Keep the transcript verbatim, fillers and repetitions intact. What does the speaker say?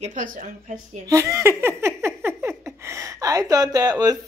You're posted on Christian. I thought that was